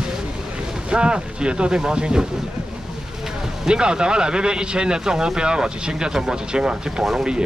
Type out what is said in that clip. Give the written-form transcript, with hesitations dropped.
啊，一个桌顶无想一个。恁敢有知我内底买1000的综合标无？1000才全部1000啊，这盘拢你的。